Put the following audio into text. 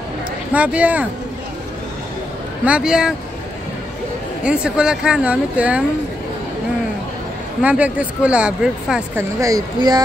Mabiak, Mabiak, in school a kha nuam i ti em? Mabiak te school ah breakfast kan va ei pui a.